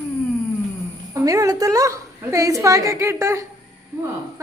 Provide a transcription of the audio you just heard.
അമ്മി വെളുത്തല്ലോ, face pack ഒക്കെ ഇട്ട്.